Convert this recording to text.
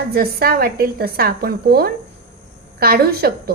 जसा वाटेल तसा आपण कोन काढू शकतो.